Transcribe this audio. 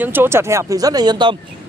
Những chỗ chật hẹp thì rất là yên tâm.